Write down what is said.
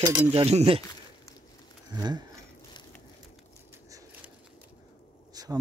해둔 자리인데. 에?